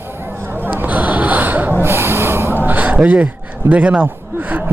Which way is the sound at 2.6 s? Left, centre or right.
Right.